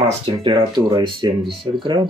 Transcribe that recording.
С температурой 70 градусов.